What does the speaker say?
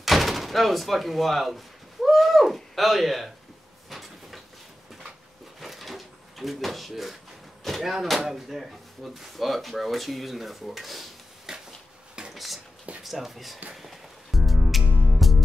That was fucking wild. Woo! Hell yeah. Move this shit. Yeah, I know I was there. What the fuck, bro? What you using that for? Selfies.